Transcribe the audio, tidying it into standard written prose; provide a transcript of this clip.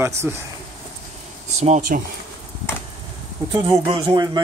C'est mon chum. Pour tous vos besoins de.